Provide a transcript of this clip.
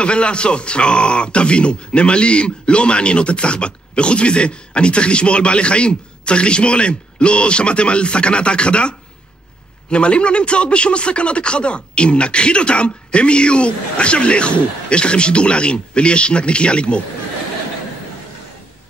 מתכוון לעשות? תבינו, נמלים לא מעניינות את סחבק. וחוץ מזה, אני צריך לשמור על בעלי חיים. צריך לשמור עליהם. לא שמעתם על סכנת ההכחדה? נמלים לא נמצאות בשום סכנת הכחדה. אם נכחיד אותם, הם יהיו. עכשיו לכו, יש לכם שידור להרים, ולי יש נקניקייה לגמור.